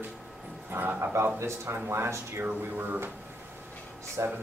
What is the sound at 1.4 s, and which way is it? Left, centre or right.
Speech, right.